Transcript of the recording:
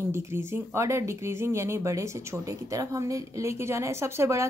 In decreasing order. Decreasing यानी बड़े से छोटे की तरफ हमने लेके जाना है। सबसे बड़ा।